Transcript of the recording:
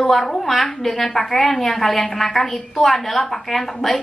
Keluar rumah dengan pakaian yang kalian kenakan itu adalah pakaian terbaik.